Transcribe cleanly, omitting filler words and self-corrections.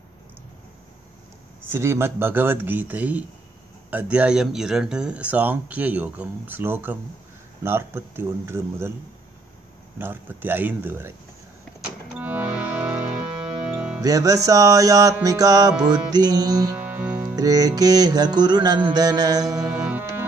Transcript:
ஸ்ரீமத் பகவத்கீதை அத்தியாயம் 2, சாங்கிய யோகம், ஸ்லோகம் 41 முதல் 45 வரை. விவசாயாத்மிகா புத்தி ரேகேஹ குரு நந்தன.